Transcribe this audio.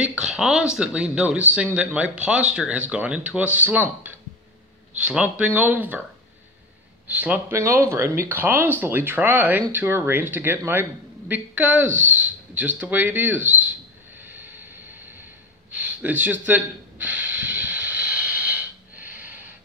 Constantly noticing that my posture has gone into a slump, slumping over, and me constantly trying to arrange to get my, because just the way it is. It's just that.